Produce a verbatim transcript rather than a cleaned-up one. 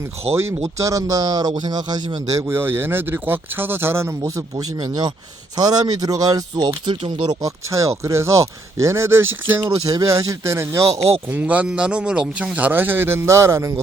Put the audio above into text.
거의 못 자란다라고 생각하시면 되고요. 얘네들이 꽉 차서 자라는 모습 보시면요, 사람이 들어갈 수 없을 정도로 꽉 차요. 그래서 얘네들 식생으로 재배하실 때는요, 어, 공간 나눔을 엄청 잘 하셔야 된다라는 것.